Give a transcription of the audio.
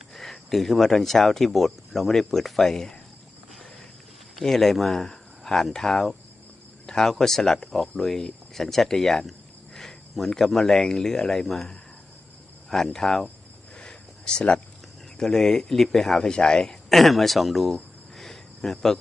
ตื่นขึ้นมาตอนเช้าที่โบสถ์เราไม่ได้เปิดไฟ เอ๊ะอะไรมาผ่านเท้า เท้าก็สลัดออกโดยสัญชาตญาณ เหมือนกับแมลงหรืออะไรมา ผ่านเท้า สลัด ก็เลยรีบไปหาไฟฉาย มาส่องดู ปร